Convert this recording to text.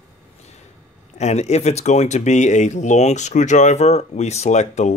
And if it's going to be a long screwdriver, we select the